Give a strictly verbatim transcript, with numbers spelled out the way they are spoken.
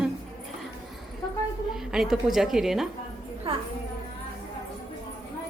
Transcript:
आणि तो पूजा केली आहे ना? हा.